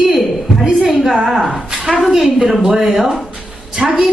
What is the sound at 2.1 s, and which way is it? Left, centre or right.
Speech, centre.